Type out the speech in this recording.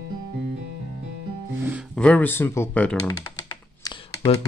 Very simple pattern. Let